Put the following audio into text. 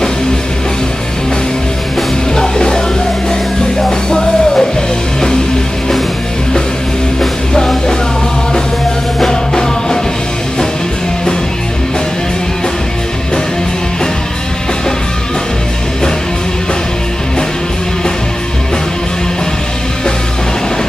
Love you, little lady, sweet of blue. Something my heart and then I go home.